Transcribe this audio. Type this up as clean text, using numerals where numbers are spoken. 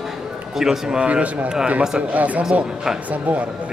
広島。広島あって、まさか。あ、3本、はい。 3本あるんだ。